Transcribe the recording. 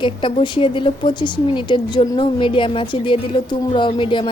কেকটা বসিয়ে দিল 25 মিনিটের জন্য, মিডিয়াম আঁচে দিয়ে দিল। তোমরাও মিডিয়াম।